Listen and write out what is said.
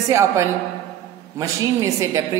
अपन machine में से।